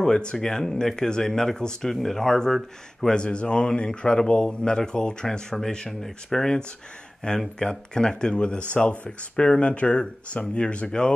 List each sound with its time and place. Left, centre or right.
0.0 s speech: left
3.2 s speech: left
5.9 s speech: centre; by 11.1 s left